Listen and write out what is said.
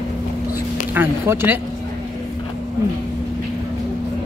Unfortunate.